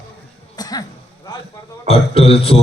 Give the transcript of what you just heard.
Atal.